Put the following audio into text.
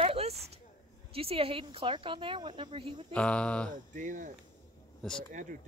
Start list? Do you see a Hayden Clark on there? What number he would be? Dana, This Andrew.